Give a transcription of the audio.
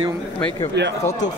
You make a photo?